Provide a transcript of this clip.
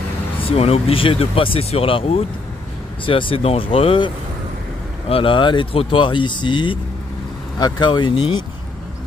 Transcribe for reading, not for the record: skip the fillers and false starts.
Si on est obligé de passer sur la route, c'est assez dangereux. Voilà, les trottoirs ici, à Kaweni.